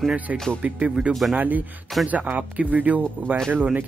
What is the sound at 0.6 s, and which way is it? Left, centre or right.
Speech, right.